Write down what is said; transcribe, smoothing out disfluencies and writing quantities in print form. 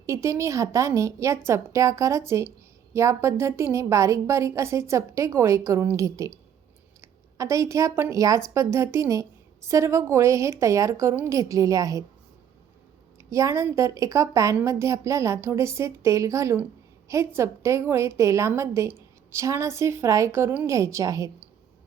इथे मी हाताने या चपट्या आकाराचे या पद्धतीने बारीक बारीक असे चपटे गोळे करून घेते. आता इथे आपण याच पद्धतीने सर्व गोळे हे तयार करून घेतलेले आहेत. यानंतर एका पॅनमध्ये आपल्याला थोडेसे तेल घालून हे चपटे गोळे तेलामध्ये छान असे फ्राय करून घ्यायचे आहेत.